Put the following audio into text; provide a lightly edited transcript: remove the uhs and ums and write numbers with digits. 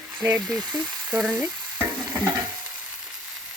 Plate తీసి చూడండి.